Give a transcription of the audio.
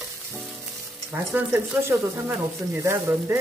맛선생 쓰셔도 상관없습니다. 그런데